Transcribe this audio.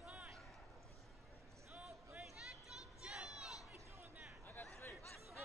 No, wait. Jack, don't be doing that. I got three.